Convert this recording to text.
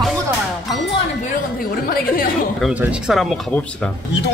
광고잖아요. 광고 아닌 브이로그는 되게 오랜만이긴 해요. 그럼 저희 식사를 한번 가봅시다. 이동.